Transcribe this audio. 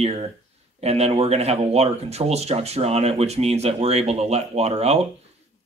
Here. And then we're going to have a water control structure on it, which means that we're able to let water out.